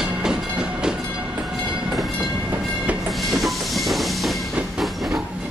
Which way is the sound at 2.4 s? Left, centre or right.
Right.